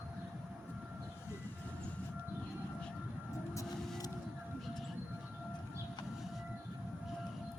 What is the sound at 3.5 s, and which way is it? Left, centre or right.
Vehicle, left.